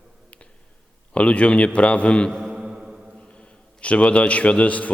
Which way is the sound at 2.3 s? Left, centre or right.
Centre.